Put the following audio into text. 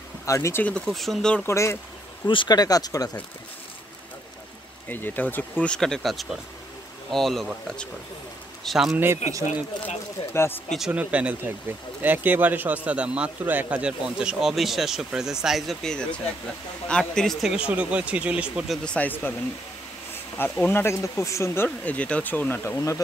আর নিচে কিন্তু খুব সুন্দর করে ক্রুশ কাটে কাজ করা থাকবে। এই যে এটা হচ্ছে ক্রুশ কাটের কাজ করা, অল ওভার কাজ করা, সামনে পিছনে প্লাস পিছনে প্যানেল থাকবে। একেবারে সস্তা দাম, মাত্র 1050, অবিশ্বাস্য প্রাইসে। সাইজও পেয়ে যাচ্ছেন আপনারা 38 থেকে শুরু করে 46 পর্যন্ত সাইজ পাবেন। আর ওড়নাটা কিন্তু খুব সুন্দর, এই যেটা হচ্ছে ওড়নাটা, ওড়নাটা।